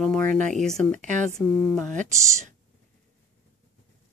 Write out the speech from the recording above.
More and not use them as much.